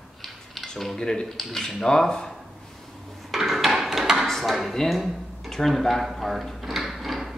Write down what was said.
So we'll get it loosened off, slide it in, turn the back part.